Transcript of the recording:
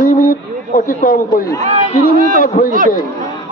2 minute অতিক্ৰম কৰি 3 মিনিটত ভৰি দিছে।